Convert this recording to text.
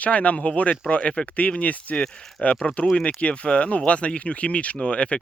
Нам говорять про ефективність протруйників, ну, власне, їхню хімічну ефективність.